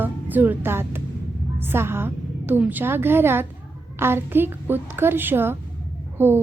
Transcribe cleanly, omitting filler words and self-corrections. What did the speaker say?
जुळतात. 6. तुमच्या घरात आर्थिक उत्कर्ष.